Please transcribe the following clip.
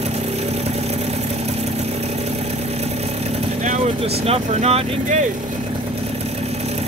And now with the snuffer not engaged.